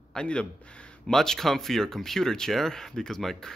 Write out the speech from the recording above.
I need a much comfier computer chair because my